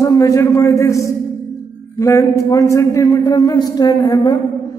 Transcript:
Measured by this length, 1 centimeter means 10 mm.